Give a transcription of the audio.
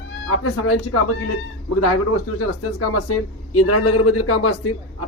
आपल्या सगळ्यांची कामं केलीत. मग धायगुडे वस्तीवरच्या रस्त्याचं काम असेल, इंदिरानगरमधील कामं असतील.